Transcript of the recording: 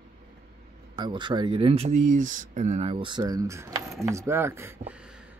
I will try to get into these, and then I will send these back.